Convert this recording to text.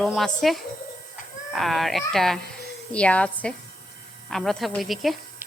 Room আছে আর একটা ইয়া আছে, আমরা থাকবো ওইদিকে।